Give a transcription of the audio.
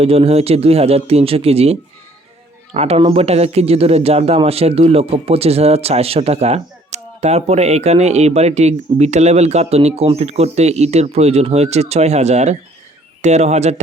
প্রয়োজন হয়েছে 2300 কেজি, 98 টাকা কেজি ধরে, যার দাম আসে 2,25,400 টাকা। তারপরে এখানে এই বাড়িটি বিটা লেভেল গাঁথনি কমপ্লিট করতে ইটের প্রয়োজন হয়েছে 6000, 13,000।